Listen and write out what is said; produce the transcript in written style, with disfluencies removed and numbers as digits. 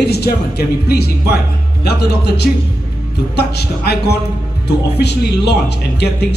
Ladies and gentlemen, can we please invite Dato Dr. Ching to touch the icon to officially launch and get things